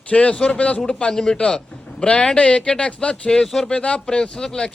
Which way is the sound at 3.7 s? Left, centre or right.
Left.